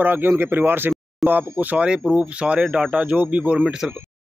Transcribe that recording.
आके उनके परिवार से आपको सारे प्रूफ, सारे डाटा जो भी गवर्नमेंट।